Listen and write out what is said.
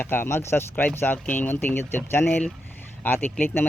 Saka mag-subscribe sa aking munting YouTube channel at i-click naman.